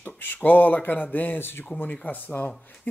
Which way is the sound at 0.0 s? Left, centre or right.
Left.